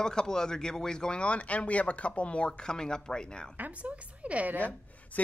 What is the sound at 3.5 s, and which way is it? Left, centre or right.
A woman's voice, right.